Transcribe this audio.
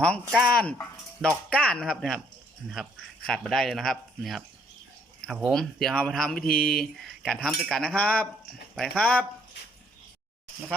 ฮ้องก้าน ดอกก้านนะครับ นะครับ นะครับ ขาดบ่ได้เลยนะครับ นี่ครับ ครับผม เดี๋ยวเรามาทำวิธีก๋านทำด้วยกั๋นนะครับ ไปครับ นะคร